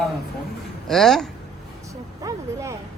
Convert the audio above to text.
ഏ? ഷർട്ടാണിതല്ലേ?